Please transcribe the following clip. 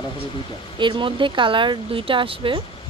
এর মধ্যে কালার দুইটা আসবে।